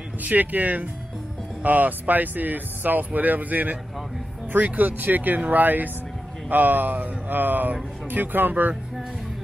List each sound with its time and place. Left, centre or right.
0.2 s speech: right